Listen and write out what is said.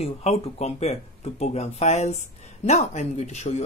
You how to compare to program files. Now I'm going to show you.